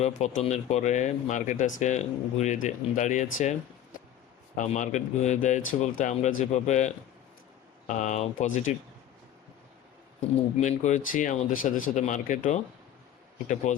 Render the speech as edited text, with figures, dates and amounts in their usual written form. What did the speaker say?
পতনের পরে মার্কেট আজকে ঘুরিয়ে দাঁড়িয়েছে। মার্কেট ঘুরে দাঁড়িয়েছে বলতে আমরা যেভাবে পজিটিভ মুভমেন্ট করেছি, আমাদের সাথে সাথে মার্কেটও একটা।